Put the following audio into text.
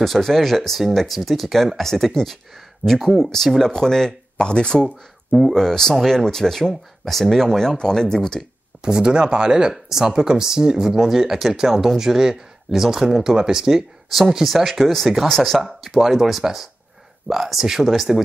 Le solfège, c'est une activité qui est quand même assez technique. Du coup, si vous l'apprenez par défaut ou sans réelle motivation, c'est le meilleur moyen pour en être dégoûté. Pour vous donner un parallèle, c'est un peu comme si vous demandiez à quelqu'un d'endurer les entraînements de Thomas Pesquet sans qu'il sache que c'est grâce à ça qu'il pourra aller dans l'espace. C'est chaud de rester motivé.